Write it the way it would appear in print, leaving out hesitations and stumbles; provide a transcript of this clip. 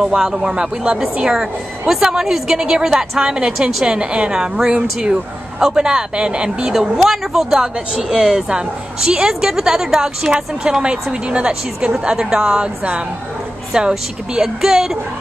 While to warm up. We love to see her with someone who's going to give her that time and attention and room to open up and be the wonderful dog that she is. She is good with other dogs. She has some kennel mates, so we do know that she's good with other dogs. So she could be a good